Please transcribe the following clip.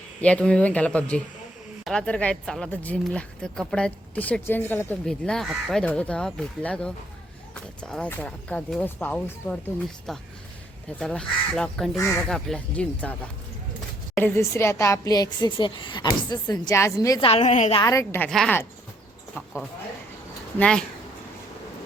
या तुम्ही पण केला पबजी. चला तर काय, चला तर जिमला. तर कपडा T shirt change केला, तो भिजला, हातपाय धुत होता, भिजला तो. तर चला तर, अख्खा दिवस पाऊस पडतो नुसता. तर चला, ब्लॉग कंटिन्यू बघा आपल्या जिमचा आता. आणि दुसरी आता आपली एक्सिस ॲक्सेस आज मी चालू नाही डायरेक्ट ढगात. नको नाही.